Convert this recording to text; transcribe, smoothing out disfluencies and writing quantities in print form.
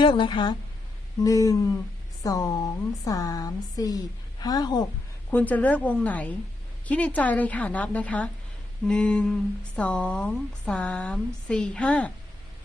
ลือกนะคะ 1 2 3 4 5 6คุณจะเลือกวงไหน คิดในใจเลยค่ะนับนะคะ 1 2 3 4 5